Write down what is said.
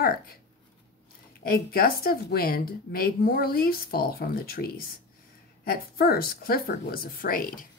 A gust of wind made more leaves fall from the trees. At first, Clifford was afraid.